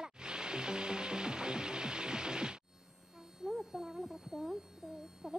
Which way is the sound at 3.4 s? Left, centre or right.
Centre.